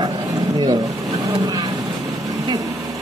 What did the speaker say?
Iya.